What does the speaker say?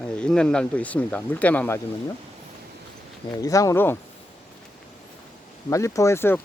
있는 날도 있습니다. 물때만 맞으면요. 예, 이상으로 만리포 해수욕.